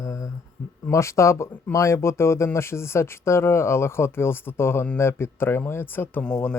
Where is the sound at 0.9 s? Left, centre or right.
Left.